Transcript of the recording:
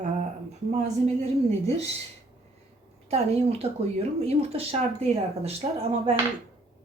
Malzemelerim nedir? Bir tane yumurta koyuyorum. Yumurta şart değil arkadaşlar ama ben